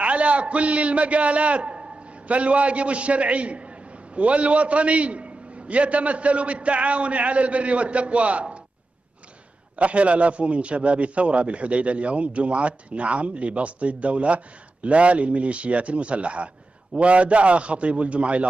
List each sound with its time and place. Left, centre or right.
0.0 s a man's voice: right
9.8 s a man's voice: right